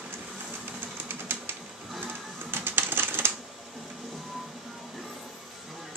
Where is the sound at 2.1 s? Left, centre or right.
Right.